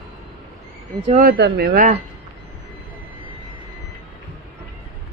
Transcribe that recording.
જો તમે, વાહ.